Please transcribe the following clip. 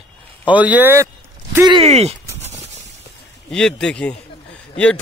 और ये 3, ये देखिए ये।